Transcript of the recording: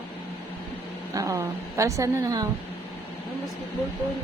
Oo. Para sa ano na haw? Ang basketball to.